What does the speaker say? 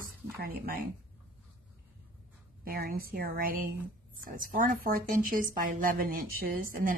I'm trying to get my bearings here already. So it's 4 1/4 inches by 11 inches, and then